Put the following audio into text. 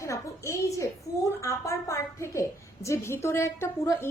আপু, এই যে ফুল আপার পার্ট থেকে যে ভিতরে একটা পুরো।